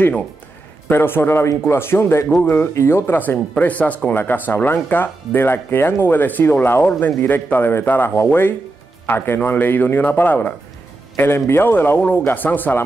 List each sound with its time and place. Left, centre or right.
0.8 s a man's voice: left
2.7 s a man's voice: left